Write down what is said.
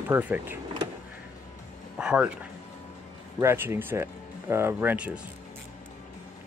Perfect. Hart ratcheting set of wrenches.